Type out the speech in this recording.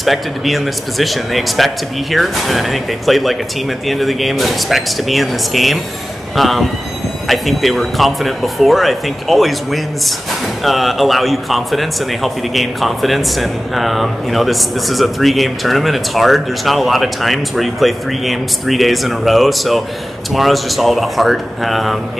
Expected to be in this position. They expect to be here. I think they played like a team at the end of the game that expects to be in this game. I think they were confident before. I think always wins allow you confidence, and they help you to gain confidence. And you know, this is a 3-game tournament. It's hard. There's not a lot of times where you play 3 games 3 days in a row. So tomorrow's just all about heart.